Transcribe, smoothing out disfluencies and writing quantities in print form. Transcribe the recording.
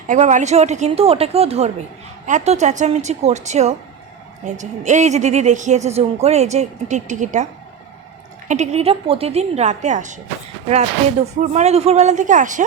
একবার বালিশে ওঠে, কিন্তু ওটাকেও ধরবে, এত চেঁচামেচি করছে ও। এই যে দিদি দেখিয়েছে জুম করে, এই যে টিকটিকিটা, এই টিকটিকিটা প্রতিদিন রাতে আসে, রাতে দুপুর মানে দুপুরবেলা থেকে আসে।